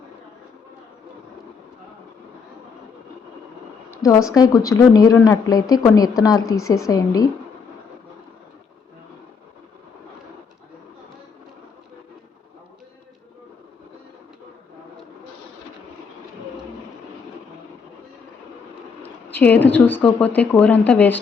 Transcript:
దోసకాయ గుజ్జులో నీరున్నట్లయితే కొన్ని విత్తనాలు తీసేసేయండి. చేదు చూసుకోకపోతే కూర అంతా వేస్ట్.